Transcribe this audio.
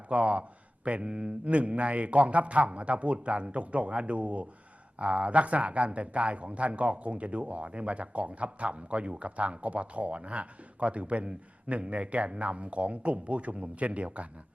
ก็เป็นหนึ่งในกองทัพธรรมถ้าพูดกันตรงๆนะดู ลักษณะการแต่งกายของท่านก็คงจะดูออกนี่มาจากกองทัพธรรมก็อยู่กับทางกปทนะฮะก็ถือเป็นหนึ่งในแกนนำของกลุ่มผู้ชุมนุมเช่นเดียวกันนะ